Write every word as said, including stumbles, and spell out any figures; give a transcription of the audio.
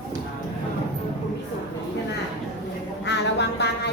คุณพิสุทธิ์ใช่ไหม อ่าระวังบาง